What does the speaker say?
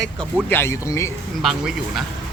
ล็กกับบูธใหญ่อยู่ตรงนี้มันบังไว้อยู่นะ